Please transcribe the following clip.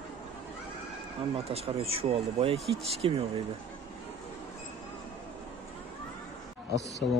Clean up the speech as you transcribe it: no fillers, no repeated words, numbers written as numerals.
Hamma tashqariga tushib oldi. Boya hech kim yo'q edi. Assalomu.